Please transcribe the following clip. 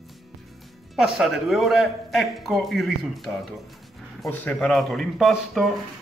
Passate 2 ore, ecco il risultato. Ho separato l'impasto.